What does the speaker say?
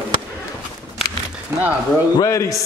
Nah, bro. Ready,